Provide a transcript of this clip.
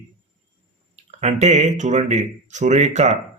అంటే చూడండి, సురేఖ.